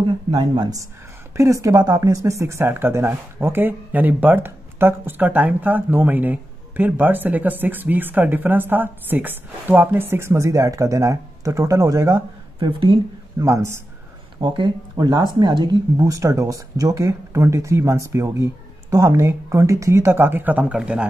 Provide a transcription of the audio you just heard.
गया 9 मंथ्स। फिर इसके बाद आपने इसमें 6 ऐड कर देना है। ओके, यानी बर्थ तक उसका टाइम था 9 महीने, फिर बर्थ से लेकर 6 वीक्स का डिफरेंस था 6, तो आपने 6 मजीद ऐड कर देना है, तो टोटल हो जाएगा 15 मंथ्स। ओके, और लास्ट में आ जाएगी बूस्टर डोज जो कि 23 मंथ्स पे होगी, तो हमने 23 तक आके ख़त्म कर देना है।